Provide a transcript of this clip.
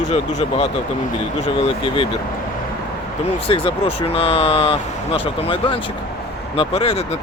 Дуже, дуже багато автомобілів, дуже великий вибір. Тому всіх запрошую на наш автомайданчик, на перегляд, на